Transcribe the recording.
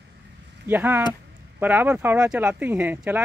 यहाँ बराबर फावड़ा चलाती हैं, चला।